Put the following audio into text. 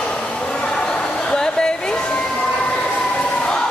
What, baby?